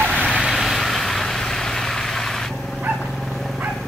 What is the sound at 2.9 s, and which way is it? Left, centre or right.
Dog, centre.